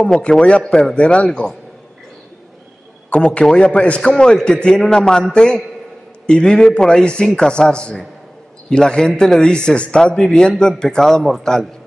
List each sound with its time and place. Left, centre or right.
0.0 s a man's voice: centre
3.1 s a man's voice: centre